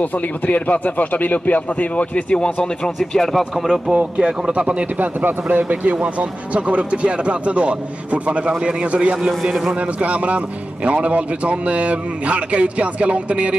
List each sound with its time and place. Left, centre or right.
0.0 s speech: left
2.3 s speech: left
3.1 s speech: centre
3.6 s a man's voice: centre
3.9 s speech: right
4.9 s a man's voice: right
9.4 s a man's voice: centre
9.8 s a man's voice: right